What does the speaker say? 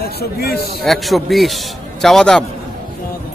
120। 120 চাওয়া দাম।